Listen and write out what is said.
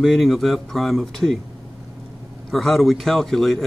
Meaning of f prime of t? Or how do we calculate